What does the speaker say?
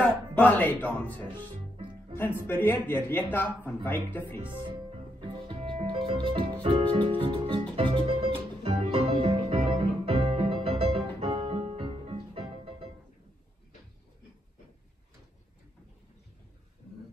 Balletdansers. Geïnspireer deur Rita van Wyk de Vries.